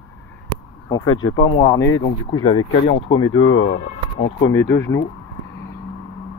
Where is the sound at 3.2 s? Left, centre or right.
Left.